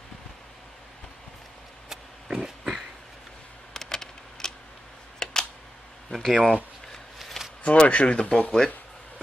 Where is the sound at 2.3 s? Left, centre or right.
Centre.